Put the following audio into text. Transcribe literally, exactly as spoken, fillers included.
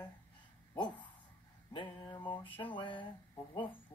Woof. Nemooshinwe. Woof.